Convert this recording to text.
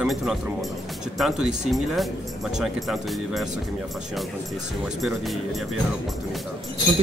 Un altro mondo. C'è tanto di simile, ma c'è anche tanto di diverso che mi ha affascinato tantissimo e spero di riavere l'opportunità.